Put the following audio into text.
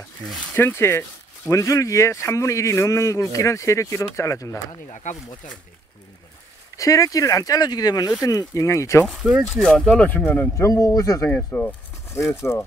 전체 원줄기의 3분의 1이 넘는 굵기는 세력지로 잘라준다. 아니, 아까는 못 자른대. 세력지를 안 잘라주게 되면 어떤 영향이 있죠? 세력지 안 잘라주면은 정부 우세성에서 의해서.